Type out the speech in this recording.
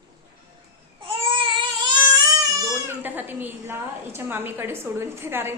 2 मिनिटासाठी मी हिला हिच्या मामीकडे सोडून येते, कारण.